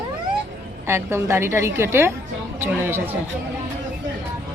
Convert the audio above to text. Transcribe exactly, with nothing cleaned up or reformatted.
একদম দাড়ি টাড়ি কেটে চলে এসেছে।